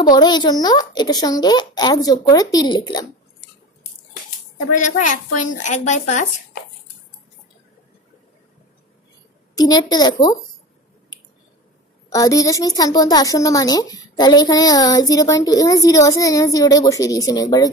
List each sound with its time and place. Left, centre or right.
0.1 s a woman's voice: centre
4.7 s speech: left
9.6 s a woman's voice: centre
12.1 s a woman's voice: centre